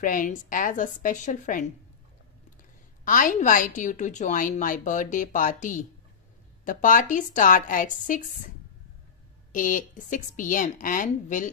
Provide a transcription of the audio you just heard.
Friends as a special friend. I invite you to join my birthday party. The party starts at 6 p.m. and will